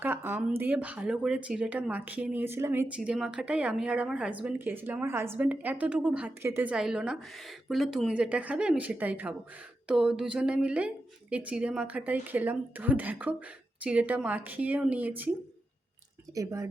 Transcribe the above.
আম দিয়ে ভালো করে চিড়েটা মাখিয়ে নিয়েছিলাম। এই চিড়ে মাখাটাই আমি আর আমার হাজব্যান্ড খেয়েছিলাম। আমার হাজব্যান্ড এতটুকু ভাত খেতে চাইলো না, বললো তুমি যেটা খাবে আমি সেটাই খাবো। তো দুজনে মিলে এই চিড়ে মাখাটাই খেলাম। তো দেখো চিড়েটা মাখিয়েও নিয়েছি। এবার।